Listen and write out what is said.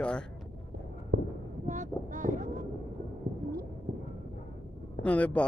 Are. No, they're.